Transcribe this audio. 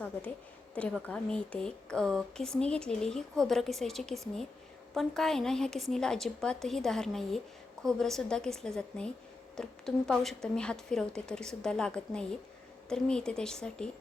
स्वागत आहे. तर हे बघा, मी इथे एक किसणी घेतलेली, ही खोबरं किसायची किसणी आहे. पण काय आहे ना, ह्या किसणीला अजिबातही धार नाही आहे, खोबरंसुद्धा किसलं जात नाही. तर तुम्ही पाहू शकता, मी हात फिरवते तरीसुद्धा लागत नाही आहे. तर मी इथे त्याच्यासाठी